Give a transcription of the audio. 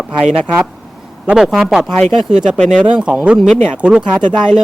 ภัยนะครับ ระบบความปลอดภัยก็คือจะเป็นในเรื่องของรุ่น Mid เนี่ยคุณลูกค้าจะได้เรื่อง